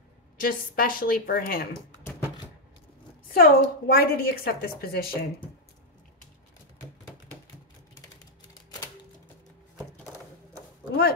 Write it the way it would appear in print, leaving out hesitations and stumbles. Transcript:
Just specially for him. So, why did he accept this position? What